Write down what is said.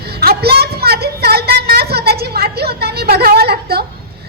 आपल्याच मातीत चालताना स्वतःची माती होताना बघावं लागतं.